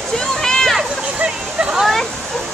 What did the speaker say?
Two hands. One.